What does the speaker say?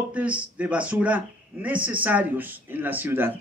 Botes de basura necesarios en la ciudad.